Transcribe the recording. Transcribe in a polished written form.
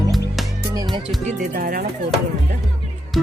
പിന്നെ ഇതിനെ ചുറ്റി ധാരാളം ഫോർട്ടുകളുണ്ട്.